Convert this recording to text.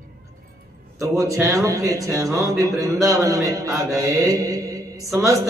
तो वो छहों के छहों भी वृंदावन में आ गए। समस्त।